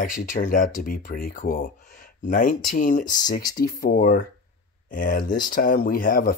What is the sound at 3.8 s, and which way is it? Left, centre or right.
Speech, left.